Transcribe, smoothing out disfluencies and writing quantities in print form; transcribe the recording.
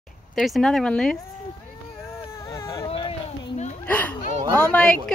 There's another one loose. Oh my